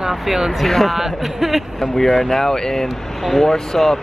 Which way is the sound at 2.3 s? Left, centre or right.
Centre.